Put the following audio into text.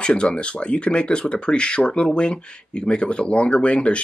Options on this fly. You can make this with a pretty short little wing. You can make it with a longer wing. There's